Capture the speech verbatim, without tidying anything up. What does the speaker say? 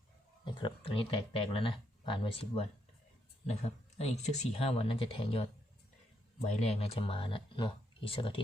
นะครับตัวนี้แตกๆแล้วนะผ่านไปสิบวัน นะครับอีกสักสี่ห้าวันน่าจะแทงยอด ใบแรกน่าจะมานะเนาะอีกสักอาทิตย์